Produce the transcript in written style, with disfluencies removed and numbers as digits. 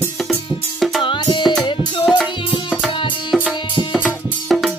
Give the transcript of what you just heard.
अरे चोरी करके।